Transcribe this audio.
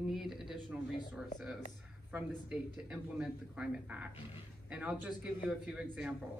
Need additional resources from the state to implement the Climate Act. And I'll just give you a few examples.